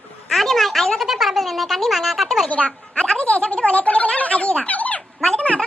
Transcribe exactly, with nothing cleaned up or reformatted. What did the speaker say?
ആദ്യമായി അയൽവക്കത്തെ പറമ്പിൽ നിന്ന് കണ്ണിമാങ്ങ കട്ടുപറിക്കുക. അതിനുശേഷം ഇതുപോലെ കുനുകുനാന്ന് അരിയുക. വലുത് മാത്രം.